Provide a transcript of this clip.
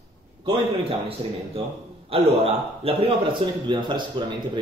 Come implementiamo un inserimento? Allora, la prima operazione che dobbiamo fare sicuramente per